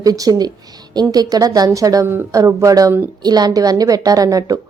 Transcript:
అనిపించింది. ఇంకెక్కడ దంచడం, రుబ్బడం ఇలాంటివన్నీ పెట్టారన్నట్టు.